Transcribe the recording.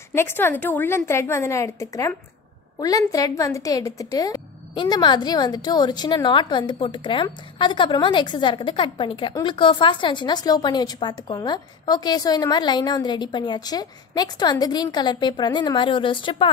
Next வந்துட்டு உள்ளன் thread வந்து நான் எடுத்துக்கிறேன். உள்ளன் த்ரெட் வந்துட்டு எடுத்துட்டு இந்த மாதிரி வந்துட்டு ஒரு சின்ன நாட் வந்து போட்டுக்கிறேன். அதுக்கப்புறமா அந்த எக்ஸஸாக இருக்கிறது கட் பண்ணிக்கிறேன். உங்களுக்கு ஃபாஸ்ட் ஆச்சுன்னா ஸ்லோ பண்ணி வச்சு பார்த்துக்கோங்க. ஓகே, ஸோ இந்த மாதிரி லைனாக வந்து ரெடி பண்ணியாச்சு. நெக்ஸ்ட் வந்து green colour paper வந்து இந்த மாதிரி ஒரு ஸ்ட்ரிப்பாக.